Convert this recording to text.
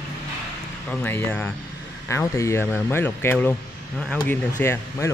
Con này áo thì mới lột keo luôn. Nó áo zin theo xe mới lột.